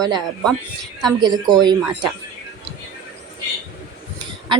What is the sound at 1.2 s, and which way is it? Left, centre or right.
Speech, centre.